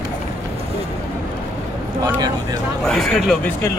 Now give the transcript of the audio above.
బిస్కెట్లు.